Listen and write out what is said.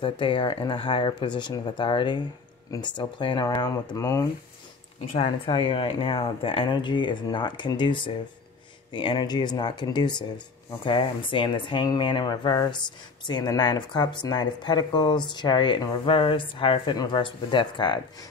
That they are in a higher position of authority and still playing around with the moon. I'm trying to tell you right now, the energy is not conducive. The energy is not conducive, okay? I'm seeing this Hangman in reverse. I'm seeing the Nine of Cups, Nine of Pentacles, Chariot in reverse, Hierophant in reverse with the Death card.